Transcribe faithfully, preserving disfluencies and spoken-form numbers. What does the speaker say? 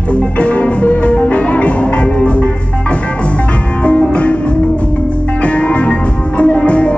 (no speech)